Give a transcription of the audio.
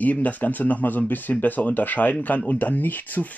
eben das Ganze nochmal so ein bisschen besser unterscheiden kann und dann nicht zu